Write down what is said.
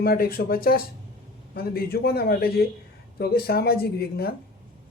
માટે 150 અને બીજું કોના માટે છે? તો કે સામાજિક વિજ્ઞાન.